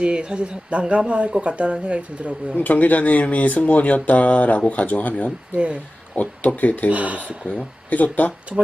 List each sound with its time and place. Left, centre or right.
0.0 s speech: right
2.6 s speech: left
6.9 s speech: right
7.5 s speech: left
8.5 s speech: centre